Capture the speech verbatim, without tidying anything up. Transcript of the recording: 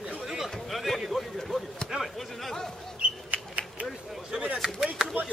Jimmy, that's way too much.